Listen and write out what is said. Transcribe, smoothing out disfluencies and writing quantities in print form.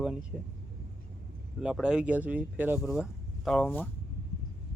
છે. એટલે આપણે આવી ગયા છીએ ફેરા ભરવા તળાવમાં.